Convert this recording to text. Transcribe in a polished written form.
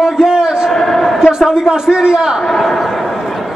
Εκλογές και στα δικαστήρια.